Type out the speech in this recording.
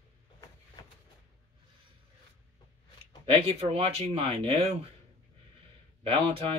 Thank you for watching my new Valentine's.